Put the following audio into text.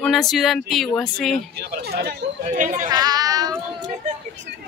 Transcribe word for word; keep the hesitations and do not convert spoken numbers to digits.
Una ciudad antigua, sí.